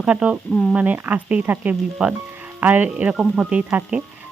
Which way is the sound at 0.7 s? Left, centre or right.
Right.